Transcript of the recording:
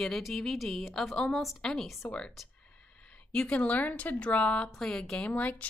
Get a DVD of almost any sort. You can learn to draw, play a game like